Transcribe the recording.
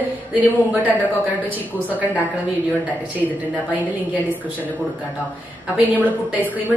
ഇതിന് മുമ്പ് tender coconut Chikkus ഒക്കെ ഉണ്ടാക്കുന്ന വീഡിയോ ചെയ്തിട്ടുണ്ട്. അപ്പൊ അതിന്റെ ലിങ്ക് ഞാൻ ഡിസ്ക്രിപ്ഷനിൽ കൊടുക്കാം കേട്ടോ. അപ്പൊ ഇനി നമ്മൾ പുട്ട് ഐസ്ക്രീം.